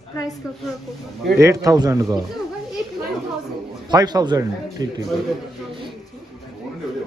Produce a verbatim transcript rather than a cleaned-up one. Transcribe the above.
Price का फर्क होगा। एट थाउजेंड का। कितना होगा? Eight thousand. Five thousand, ठीक ठीक।